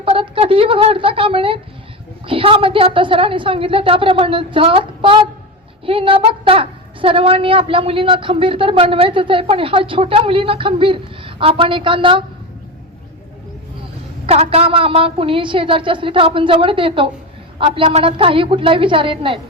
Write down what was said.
परत कधीही घडता कामा नये. ह्यामध्ये आता सरांनी सांगितलं त्याप्रमाणे जात पात हे न बघता सर्वांनी आपल्या मुलींना खंबीर तर बनवायचंच आहे, पण ह्या छोट्या मुलींना खंबीर आपण एखादा काका मामा कुणीही शेजारचे असले तर आपण जवळ देतो, आपल्या मनात काही कुठलाही विचार येत नाही.